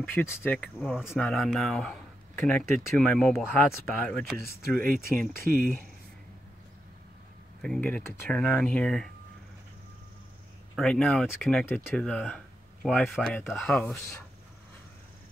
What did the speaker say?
Compute stick, well, it's not on now, connected to my mobile hotspot, which is through AT&T. If I can get it to turn on here. Right now it's connected to the Wi-Fi at the house.